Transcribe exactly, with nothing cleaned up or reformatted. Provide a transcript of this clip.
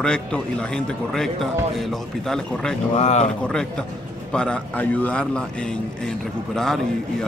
Correcto y la gente correcta, eh, los hospitales correctos, los doctores correctos para ayudarla en, en recuperar y, y.